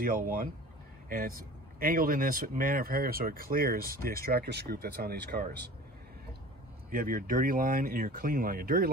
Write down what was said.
ZL1, and it's angled in this manner here so it clears the extractor scoop that's on these cars. You have your dirty line and your clean line. Your dirty